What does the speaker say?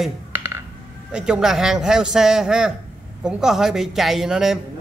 Nói chung là hàng theo xe ha, cũng có hơi bị chày nè anh em.